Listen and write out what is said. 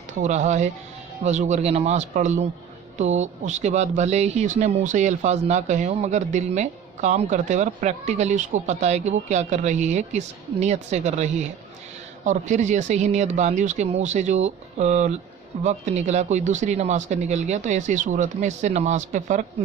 हो रहा है, वज़ू करके नमाज़ पढ़ लूँ, तो उसके बाद भले ही उसने मुंह से ये अल्फाज ना कहे हों, मगर दिल में काम करते वक्त प्रैक्टिकली उसको पता है कि वो क्या कर रही है, किस नीयत से कर रही है। और फिर जैसे ही नीयत बांधी, उसके मुंह से जो वक्त निकला कोई दूसरी नमाज का निकल गया, तो ऐसी सूरत में इससे नमाज पे फ़र्क।